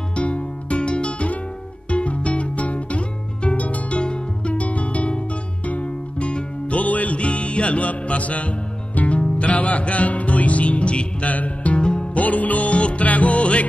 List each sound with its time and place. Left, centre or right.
0.1 s music: left
4.0 s music: left
4.6 s music: left
11.8 s music: left
12.1 s music: left